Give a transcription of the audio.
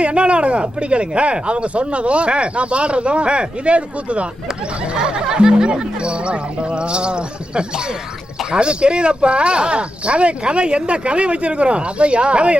என்ன நாடகம்? அப்படி கேளுங்க. அவங்க சொன்னதும் நான் பாடுறதும் இதே கூத்துதான். அது தெரியுதப்பா. கதை கதை எந்த கதை வச்சிருக்கிறோம்? கதையா? கதை.